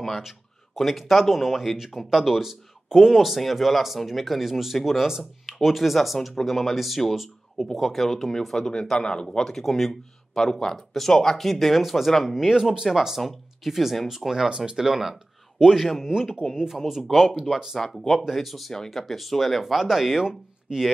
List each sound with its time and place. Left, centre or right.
0.7 s speech: centre
8.9 s speech: left
9.4 s speech: centre
12.4 s speech: centre
16.1 s speech: centre
16.7 s speech: centre
17.7 s speech: centre
18.3 s speech: centre
20.2 s speech: right